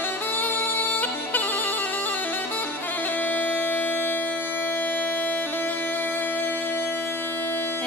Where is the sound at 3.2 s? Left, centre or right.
Left.